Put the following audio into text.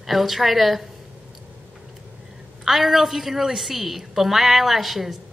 I will try to, I don't know if you can really see, but my eyelashes